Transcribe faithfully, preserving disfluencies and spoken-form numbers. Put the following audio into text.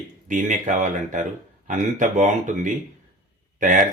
దీన్నే కావాలంటారు. అంత బాగుంటుంది తయారు.